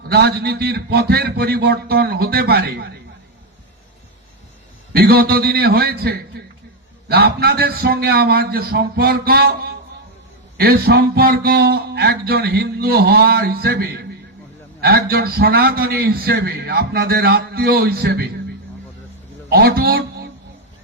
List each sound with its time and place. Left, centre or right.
0.1 s a man's voice: right
4.9 s a man's voice: right
19.5 s speech: right